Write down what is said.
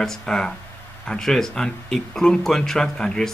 Address, and a clone contract address.